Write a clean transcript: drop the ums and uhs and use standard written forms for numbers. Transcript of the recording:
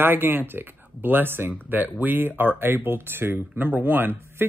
Gigantic blessing that we are able to, number one,